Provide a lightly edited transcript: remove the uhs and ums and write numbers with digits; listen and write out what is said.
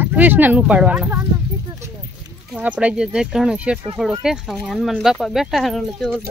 કૃષ્ણને ઉપાડવાના. તો આપણે જે ઘણું શેટું થોડુંક હે. હવે હનુમાન બાપા બેઠા છે. જો.